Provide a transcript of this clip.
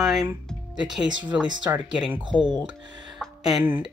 The case really started getting cold, and